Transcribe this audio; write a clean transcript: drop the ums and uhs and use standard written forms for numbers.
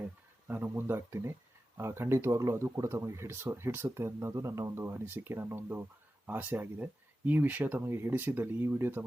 ನಾನು ಮುಂದಾಗ್ತೀನಿ. ಖಂಡಿತವಾಗ್ಲೂ ಅದು ಕೂಡ ತಮಗೆ ಹಿಡಿಸುತ್ತೆ ಅನ್ನೋದು ನನ್ನ ಒಂದು ಅನಿಸಿಕೆ, ನನ್ನ ಒಂದು ಆಸೆ ಆಗಿದೆ. ಈ ವಿಷಯ ತಮಗೆ ಹಿಡಿಸಿದಲ್ಲಿ, ಈ ವಿಡಿಯೋ ತಮಗೆ.